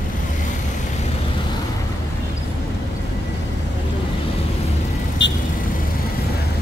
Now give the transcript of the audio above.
(no speech)